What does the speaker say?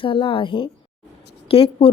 झाला आहे. केक.